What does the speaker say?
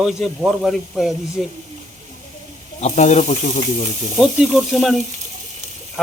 হয়েছে, ঘর বাড়ি পাইয়া দিছে। আপনাদেরও প্রচুর ক্ষতি করেছে। ক্ষতি করছে মানে।